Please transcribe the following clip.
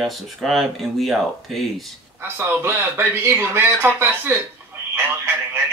Y'all subscribe and we out. Peace. I saw Blast, Baby Evil, man. Talk that shit. Man, what's happening, man?